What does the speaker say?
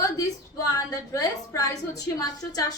This one the dress price হচ্ছে মাত্র 400।